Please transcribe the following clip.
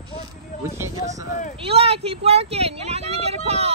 We can't get a sub. Eli, keep working. You're not going to get a call.